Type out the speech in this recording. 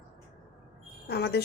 আমাদের।